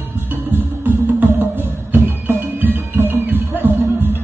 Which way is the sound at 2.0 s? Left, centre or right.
Right.